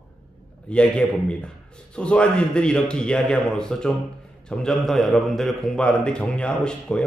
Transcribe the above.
이야기해 봅니다. 소소한 일들이 이렇게 이야기함으로써 좀 점점 더 여러분들을 공부하는데 격려하고 싶고요.